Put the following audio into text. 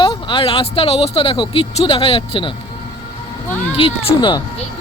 আর রাস্তার অবস্থা দেখো, কিচ্ছু দেখা যাচ্ছে না, কিচ্ছু না।